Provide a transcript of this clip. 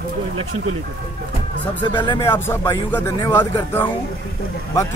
Election को लेकर? सबसे पहले मैं आप सब भाइयों का धन्यवाद करता हूँ। बाकी।